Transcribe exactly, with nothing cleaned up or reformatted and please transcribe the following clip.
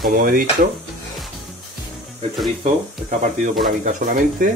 Como he dicho, el chorizo está partido por la mitad solamente.